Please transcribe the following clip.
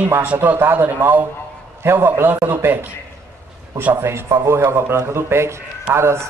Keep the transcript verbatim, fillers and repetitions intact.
Marcha trotada, animal, Relva Blanca do P E C. Puxa a frente, por favor, Relva Blanca do P E C, Aras.